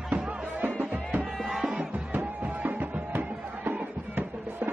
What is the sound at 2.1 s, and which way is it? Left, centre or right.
Music, right.